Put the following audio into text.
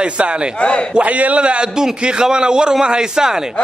Haysaane waxyeellada adduunkii qabana war uma haysaane.